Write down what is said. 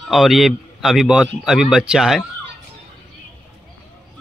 और ये अभी बच्चा है।